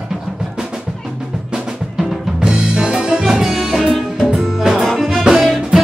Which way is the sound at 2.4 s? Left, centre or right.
Right.